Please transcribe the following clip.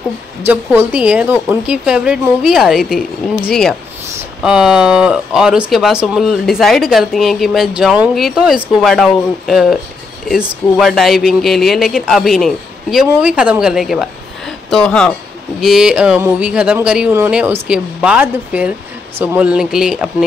जब खोलती हैं तो उनकी फेवरेट मूवी आ रही थी। जी हाँ। और उसके बाद सुम्बुल डिसाइड करती हैं कि मैं जाऊंगी तो स्कूबा डाइविंग के लिए, लेकिन अभी नहीं, ये मूवी ख़त्म करने के बाद। तो हाँ, ये मूवी ख़त्म करी उन्होंने, उसके बाद फिर सुम्बुल निकली अपने।